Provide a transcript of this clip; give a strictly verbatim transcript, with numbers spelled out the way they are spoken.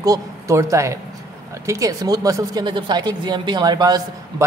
को तोड़ता है, ठीक है। स्मूथ मसल्स के अंदर जब cyclic G M P हमारे पास।